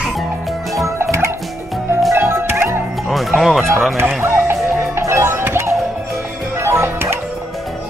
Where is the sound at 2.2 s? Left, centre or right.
Right.